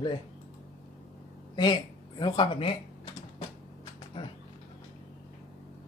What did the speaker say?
เลย นี่เป็นข้อความแบบนี้